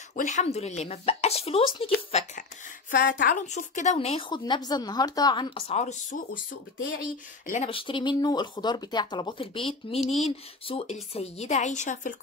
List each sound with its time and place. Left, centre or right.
0.1 s a woman's voice: left